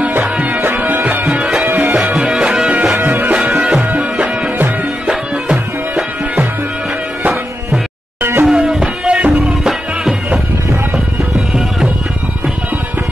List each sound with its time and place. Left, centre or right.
0.4 s music: right
2.1 s music: centre
3.0 s music: right
3.3 s music: centre
8.2 s music: right
8.5 s music: centre
9.7 s music: centre